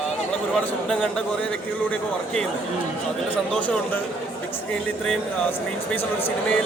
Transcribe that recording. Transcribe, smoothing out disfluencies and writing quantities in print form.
നമ്മളൊക്കെ ഒരുപാട് സ്വപ്നം കണ്ട കുറേ വ്യക്തികളിലൂടെ ഇപ്പോൾ വർക്ക് ചെയ്യുന്നത്. സോ അതിന്റെ സന്തോഷമുണ്ട്. ബിഗ് സ്ക്രീനിൽ ഇത്രയും സ്ക്രീൻ സ്പേസ് ഉള്ള ഒരു സിനിമയിൽ.